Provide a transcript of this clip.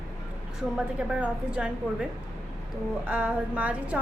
সোমবার থেকে আবার অফিস জয়েন করবে। তো মা আজকে।